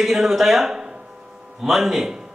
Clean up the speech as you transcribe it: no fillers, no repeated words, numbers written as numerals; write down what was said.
इन्होंने बताया मान्य।